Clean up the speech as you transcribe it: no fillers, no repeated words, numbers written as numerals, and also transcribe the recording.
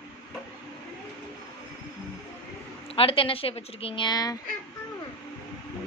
அடுத்து என்ன ஷேப் வச்சுருக்கீங்க?